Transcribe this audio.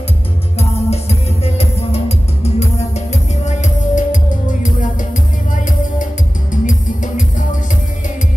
Kamusi teléfono, yura kukuni bayu, yura kukuni bayu, nikukuni kausi.